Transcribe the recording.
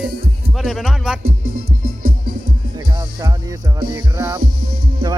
บ่ได้ไปนอนวัด นะครับเช้านี้สวัสดีครับ สวั